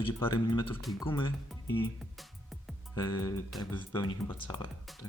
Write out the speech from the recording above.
Będzie parę milimetrów tej gumy i tak jakby wypełni chyba całe. Tak.